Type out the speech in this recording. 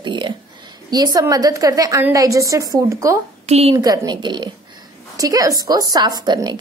है। ये सब मदद करते हैं अनडाइजेस्टेड फूड को क्लीन करने के लिए, ठीक है, उसको साफ करने के।